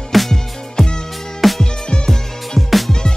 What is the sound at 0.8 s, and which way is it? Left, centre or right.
Music, left.